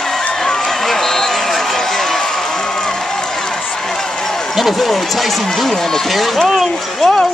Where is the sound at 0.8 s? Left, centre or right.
Centre.